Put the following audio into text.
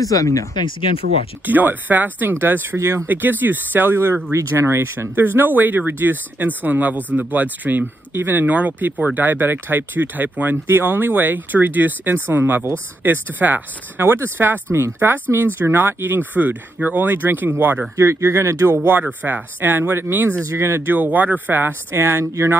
Please let me know. Thanks again for watching. Do you know what fasting does for you? It gives you cellular regeneration. There's no way to reduce insulin levels in the bloodstream, even in normal people or diabetic type 2, type 1. The only way to reduce insulin levels is to fast. Now, what does fast mean? Fast means you're not eating food. You're only drinking water. You're going to do a water fast. And what it means is you're going to do a water fast and you're not